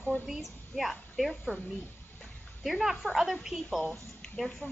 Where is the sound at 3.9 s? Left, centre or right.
Centre.